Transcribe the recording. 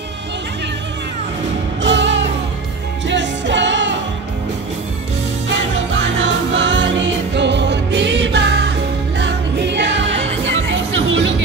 Oh, Diyos ko! Ano ba naman ito? Di ba lang hiya? Nahulog.